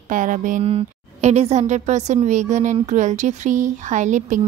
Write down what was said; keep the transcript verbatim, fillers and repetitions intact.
paraben. It is hundred percent vegan and cruelty free, highly pigmented.